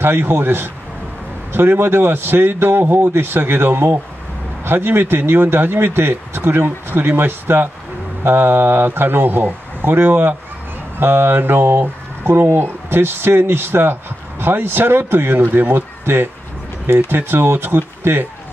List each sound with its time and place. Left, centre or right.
0.0 s speech: right
17.1 s speech: right